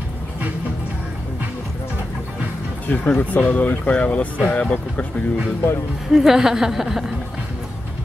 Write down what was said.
És meg ott szalad valami kajával a szájába, a kakas meg üldözi.